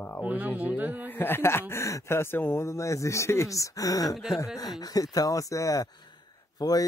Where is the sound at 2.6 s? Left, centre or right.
Left.